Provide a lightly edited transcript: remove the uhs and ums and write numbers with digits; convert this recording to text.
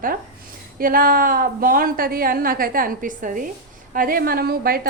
ఇలా బాగుంటుంది అని నాకైతే అనిపిస్తుంది. అదే మనము బయట.